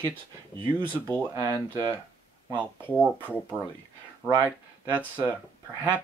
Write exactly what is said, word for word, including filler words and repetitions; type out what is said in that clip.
it usable and uh, well, pour properly, right? That's uh, perhaps.